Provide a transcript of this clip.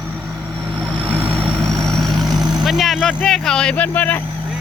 เพิ่นย่านรถเทเขาให้เพิ่นบ่ได้